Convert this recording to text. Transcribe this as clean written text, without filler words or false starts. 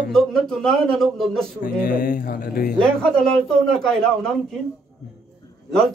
Nopna tuna, na nop nopna su ne. Hallelujah. Leng khat a laltouna kai la unam kin. Lal.